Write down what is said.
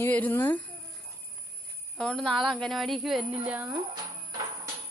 വരുന്നു. അതുകൊണ്ട് നാളെ അംഗനവാടിക്ക് വരുന്നില്ലാന്ന്.